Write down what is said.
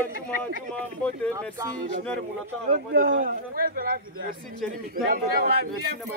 Juma, Juma, mbote, merci Junior Mulata, merci Thierry Mitanga, merci na.